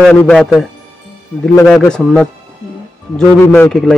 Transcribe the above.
वाली बात है, दिल लगा के सुनना जो भी मैं एक एक लाइन।